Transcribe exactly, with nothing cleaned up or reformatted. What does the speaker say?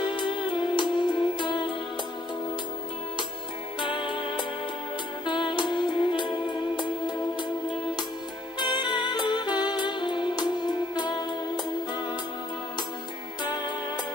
(no speech)